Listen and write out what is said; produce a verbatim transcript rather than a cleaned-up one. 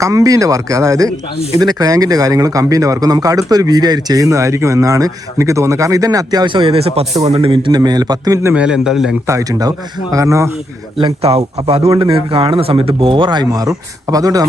കമ്പീന്റെ work, അതായത് ഇതിന്റെ ക്രാങ്കിന്റെ കാര്യങ്ങളും കമ്പീന്റെ വർക്കും നമുക്ക് അടുത്തൊരു വീഡിയോ ആയിട്ട് ചെയ്യുന്നതായിരിക്കും എന്നാണ് എനിക്ക് തോന്നുന്നത്. കാരണം ഇതന്നെ അത്യാവശ്യം ഏകദേശം പത്ത് പന്ത്രണ്ട് മിനിറ്റിന്റെ മേലെ, പത്ത് മിനിറ്റിന്റെ മേലെ എന്തായാലും ലെങ്ത് ആയിട്ടുണ്ടാവും. കാരണം ലെങ്ത് ആവും. അപ്പോൾ അതുകൊണ്ട് നിങ്ങൾക്ക് കാണുന്ന സമയത്ത് ബോറായി മാറും. അപ്പോൾ അതുകൊണ്ട്.